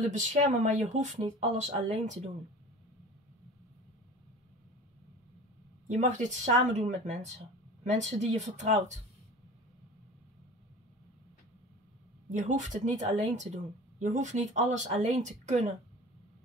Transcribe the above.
Beschermen, maar je hoeft niet alles alleen te doen. Je mag dit samen doen met mensen. Mensen die je vertrouwt. Je hoeft het niet alleen te doen. Je hoeft niet alles alleen te kunnen.